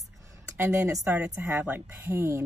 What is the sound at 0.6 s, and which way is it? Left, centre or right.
Speech, right.